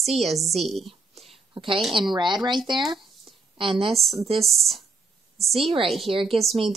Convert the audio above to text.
See a Z, okay, in red right there. And this Z right here gives me